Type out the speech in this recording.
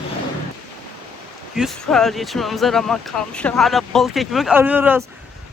100 fer geçirmemize rağmen kalmışken hala balık ekmek arıyoruz.